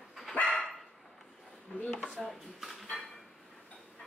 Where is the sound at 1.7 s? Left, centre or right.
Left.